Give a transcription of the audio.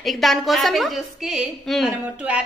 ఇక దానికోసం జ్యూస్ కి మనము 2.